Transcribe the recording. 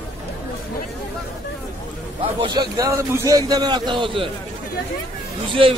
Boshqa muzeyga gidaman hozir. Muzey.